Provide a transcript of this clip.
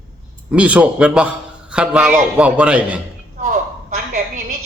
มีโชคแม่นบ่ คันว่าเว้าบ่ได้นี่ โชค ฝันแบบนี้มี